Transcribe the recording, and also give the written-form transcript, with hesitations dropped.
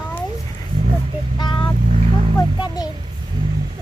ค์กดติดตามและกดกระดิ่ง